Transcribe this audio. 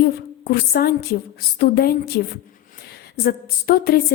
Курсантів, студентів. За 130.